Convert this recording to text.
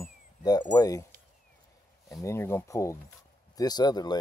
that way, and then you're going to pull this other leg.